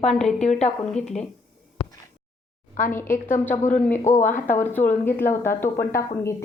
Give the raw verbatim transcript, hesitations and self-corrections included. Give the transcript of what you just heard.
पांढरे तीळ टाकून घेतले आणि एक चमचा भरून मी ओवा हातावर चोळून घेतला होता, तो पण टाकून घेते.